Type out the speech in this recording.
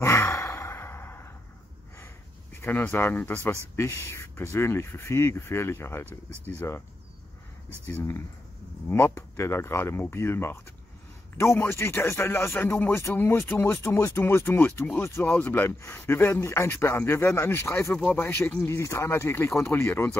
Ich kann nur sagen, das, was ich persönlich für viel gefährlicher halte, ist diesen Mob, der da gerade mobil macht. Du musst dich testen lassen, du musst, du musst, du musst, du musst, du musst, du musst, du musst zu Hause bleiben. Wir werden dich einsperren, wir werden eine Streife vorbeischicken, die dich dreimal täglich kontrolliert und so.